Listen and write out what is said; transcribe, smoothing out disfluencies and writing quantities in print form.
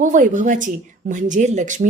व वैभवाची म्हणजे लक्ष्मी.